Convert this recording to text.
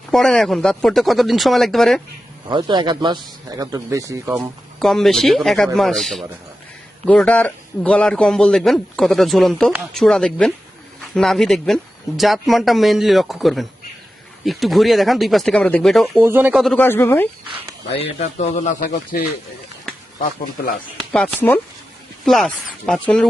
পড়ে না এখন, দাঁত পড়তে কতদিন সময় লাগতে পারে? হয়তো এক আধ মাস, এক আধ বেশি কম। কম বেশি এক আধ মাস। হতে পারে, হ্যাঁ। গরুটার গলার কম্বল দেখবেন কতটা ঝুলন্ত, চূড়া দেখবেন, নাভি দেখবেন, জাতমানটা মেইনলি লক্ষ্য করবেন। একটু ঘুরিয়ে দেখান, দুই পাশ থেকে আমরা দেখবো। এটা ওজনে কতটুকু আসবে ভাই? ভাই, এটা তো ওজন আশা করছি 5 মণ প্লাস। 5 মণ প্লাস, 5 মণের।